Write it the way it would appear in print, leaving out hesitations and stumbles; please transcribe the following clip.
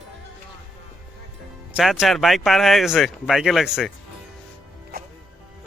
চার চার বাইক পার হয়ে গেছে, বাইকে লাগছে।